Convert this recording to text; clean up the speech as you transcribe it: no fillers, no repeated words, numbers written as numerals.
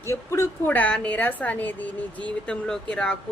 ఎప్పుడు కూడా నిరాశ అనేది నీ జీవితంలోకి రాకు.